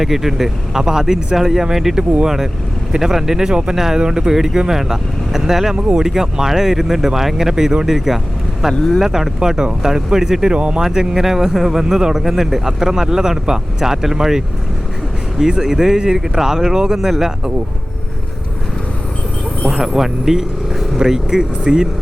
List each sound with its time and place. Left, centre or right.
0.0 s speech: centre
4.4 s speech: centre
10.5 s speech: right
10.8 s speech: centre
19.7 s speech: centre